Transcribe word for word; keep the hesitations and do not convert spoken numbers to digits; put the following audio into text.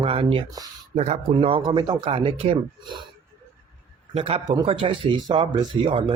งานเนี่ยนะครับ คุณน้องเขาไม่ต้องการให้เข้ม นะครับ ผมก็ใช้สี soft หรือสีอ่อนมา